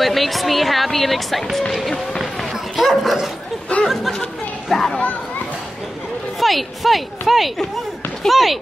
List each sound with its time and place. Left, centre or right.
0.0 s speech: centre
2.7 s dog: centre
3.7 s chatter: left
4.6 s children playing: centre
6.4 s speech: centre